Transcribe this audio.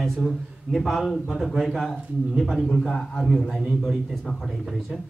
नेपालबाट गएका नेपाली मूलका आर्मीहरूलाई नै बढी त्यसमा खटाइँदो रहेछ।